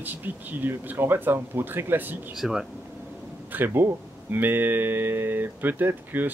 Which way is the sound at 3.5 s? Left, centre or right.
Right.